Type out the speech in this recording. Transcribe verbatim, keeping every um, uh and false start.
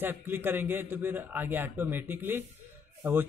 आप क्लिक करेंगे तो फिर आगे ऑटोमेटिकली वो।